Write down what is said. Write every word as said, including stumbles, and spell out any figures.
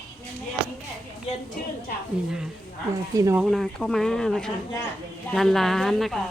เย็นชื่นฉ่ำ นี่นะคะญาติพี่น้องนะก็มานะคะ ร้านๆนะคะ